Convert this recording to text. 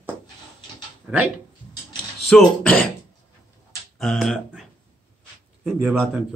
Right? So, wir warten.